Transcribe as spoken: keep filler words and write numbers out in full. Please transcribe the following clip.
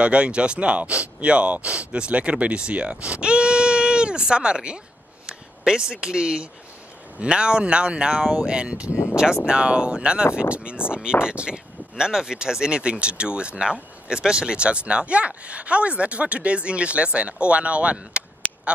Are going just now. Ja, dis lekker by die see. In summary, basically, now, now, now, and just now, none of it means immediately. None of it has anything to do with now, especially just now. Yeah, how is that for today's English lesson? Oh, one oh one.